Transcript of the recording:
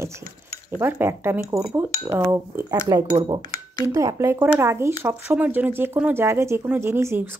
এবার প্যাকটা আমি করব, অ্যাপ্লাই করব। কিন্তু অ্যাপ্লাই করার আগেই সব সময়ের জন্য যে কোনো জায়গায় যে কোনো জিনিস ইউজ।